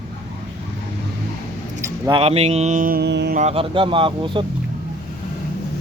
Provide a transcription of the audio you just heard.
Wala kaming makakarga, mga kusot.